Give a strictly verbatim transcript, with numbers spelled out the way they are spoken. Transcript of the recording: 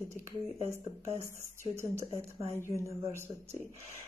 Degree as the best student at my university.